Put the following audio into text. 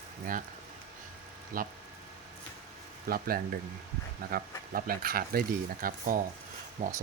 เนี่ย รับแรงดึงนะครับ รับแรงขาดได้ดีนะครับ ก็เหมาะสม